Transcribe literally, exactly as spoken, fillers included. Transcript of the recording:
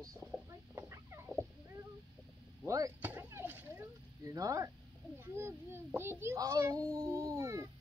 Like, I'm not a girl. What? I'm not a girl. You're not? Did you? Oh!